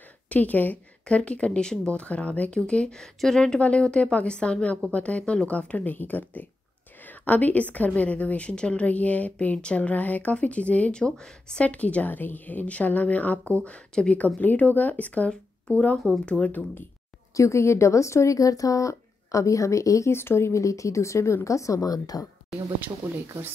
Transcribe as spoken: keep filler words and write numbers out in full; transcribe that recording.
ठीक है, घर की कंडीशन बहुत ख़राब है क्योंकि जो रेंट वाले होते हैं पाकिस्तान में, आपको पता है, इतना लुक आफ्टर नहीं करते। अभी इस घर में रेनोवेशन चल रही है, पेंट चल रहा है, काफ़ी चीज़ें हैं जो सेट की जा रही हैं। इंशाल्लाह मैं आपको जब ये कंप्लीट होगा इसका पूरा होम टूर दूंगी। क्योंकि ये डबल स्टोरी घर था, अभी हमें एक ही स्टोरी मिली थी, दूसरे में उनका सामान था। बच्चों को लेकर।